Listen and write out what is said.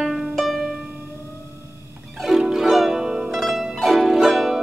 (no speech)